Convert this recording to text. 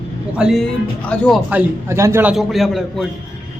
તો ખાલી આ જુઓ, ખાલી આ ઝાંઝરડા ચોકડી આપણે પોઈન્ટ.